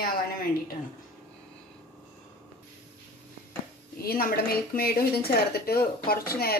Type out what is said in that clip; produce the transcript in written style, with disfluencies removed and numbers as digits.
ആകാനും വേണ്ടിയിട്ടാണ്. ഈ നമ്മുടെ മിൽക്ക് മെയ്ഡും ഇതും ചേർത്തിട്ട് കുറച്ച് നേരം.